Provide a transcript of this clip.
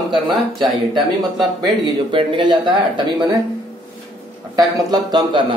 करना चाहिए। टमी मतलब पेट, ये जो पेट निकल जाता है, टमी माने टक मतलब कम करना।